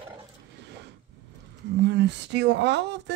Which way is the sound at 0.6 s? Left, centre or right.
Right.